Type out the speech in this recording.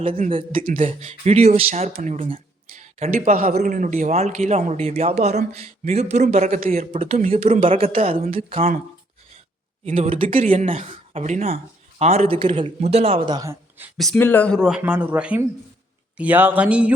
அல்லது இந்த வீடியோவை ஷேர் பண்ணி விடுங்க. கண்டிப்பாக அவர்களினுடைய வாழ்க்கையில் அவங்களுடைய வியாபாரம் மிக பெரும் பரக்கத்தை ஏற்படுத்தும், மிக பெரும் பரக்கத்தை அது வந்து காணும். இந்த ஒரு திக்ர் என்ன அப்படின்னா 6 திக்ர்கள். முதலாவதாக பிஸ்மில்லாஹிர் ரஹ்மானிர் ரஹீம், யா கனியு.